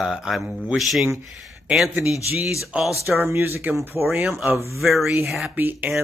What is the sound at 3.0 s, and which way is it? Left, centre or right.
Speech, right.